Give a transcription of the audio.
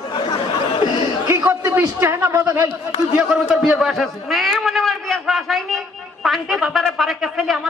কি করতে বৃষ্টি হয় না বদল? এই তুই বিয়ে করবি, তোর বিয়ের বয়স আছে? না, মনে হয় বিয়ের বয়স হয়নি। পান্টি বাজারে পারে কেসেলি আমার।